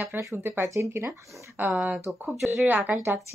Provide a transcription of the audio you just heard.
আপনারা শুনতে পাচ্ছেন কিনা। তো খুব জোরে জোরে আকাশ ডাকছে।